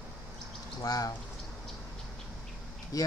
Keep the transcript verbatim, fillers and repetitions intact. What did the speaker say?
Wow. Yeah.